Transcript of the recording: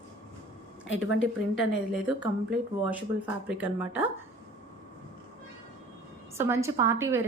ఎటువంటి ప్రింట్ అనేది లేదు. Complete washable fabric అనమాట. సో మంచి పార్టీ వేర్.